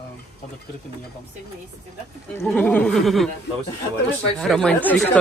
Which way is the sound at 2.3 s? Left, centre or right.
Centre.